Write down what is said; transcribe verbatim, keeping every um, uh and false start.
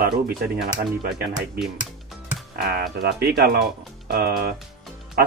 Baru bisa dinyalakan di bagian high beam. Nah, tetapi kalau eh, pas